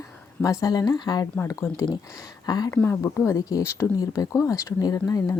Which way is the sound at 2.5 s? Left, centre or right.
Left.